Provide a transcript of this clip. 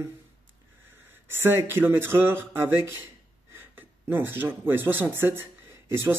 km/h avec... Non, ouais, 67 et